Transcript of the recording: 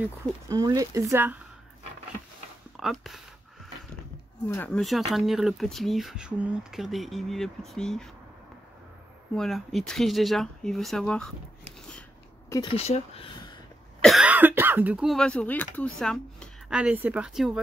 Du coup, on les a. Hop. Voilà, monsieur est en train de lire le petit livre. Je vous montre, regardez, il lit le petit livre. Voilà, il triche déjà, il veut savoir. Quel tricheur. Du coup, on va s'ouvrir tout ça. Allez, c'est parti, on va.